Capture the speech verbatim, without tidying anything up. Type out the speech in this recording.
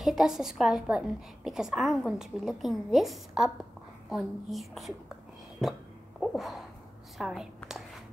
Hit that subscribe button because I'm going to be looking this up on YouTube. Oh, sorry.